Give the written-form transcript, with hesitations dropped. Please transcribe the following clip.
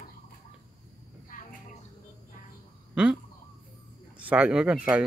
សើចមើលកូនសើច។